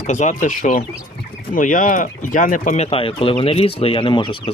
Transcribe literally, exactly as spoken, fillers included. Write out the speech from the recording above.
Сказати, що ну, я, я не пам'ятаю, коли вони лізли, я не можу сказати.